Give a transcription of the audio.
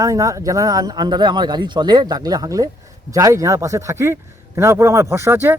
যেনার আন্ডারে আমার গাড়ি চলে, ডাকলে হাঁকলে যাই, যেনার পাশে থাকি, তেনার উপর আমার ভরসা আছে।